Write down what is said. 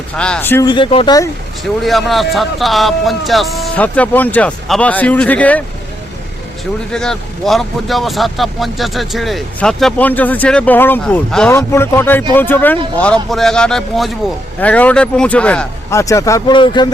হ্যাঁ। সিউড়িতে কটায়? সিউড়ি আমরা 7:50। 7:50। আবার সিউড়ি থেকে? সিউড়ি থেকে বহরমপুর যাবো 7:50-এ ছেড়ে। 7:50-এ ছেড়ে বহরমপুর। হ্যাঁ। বহরমপুরে কটায় পৌঁছবেন? বহরমপুর 11টায় পৌঁছবো। 11টায় পৌঁছবেন। হ্যাঁ। আচ্ছা, তারপরে ওইখান।